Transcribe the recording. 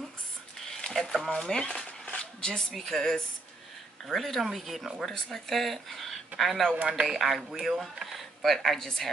At the moment, just because I really don't be getting orders like that. I know one day I will, but I just